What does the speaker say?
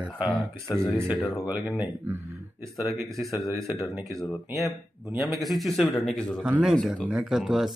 हाँ, कि सर्जरी से डर होगा, लेकिन नहीं, इस तरह की किसी सर्जरी से डरने की जरूरत नहीं है। दुनिया में किसी चीज़ से भी डरने की जरूरत नहीं है। डरने का तो।